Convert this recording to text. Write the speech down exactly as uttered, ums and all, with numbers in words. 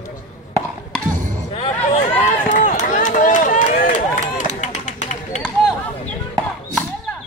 Μπράβο!